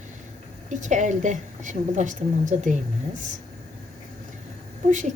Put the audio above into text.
İki elde şimdi bulaştırmamıza değmez. Bu şekilde.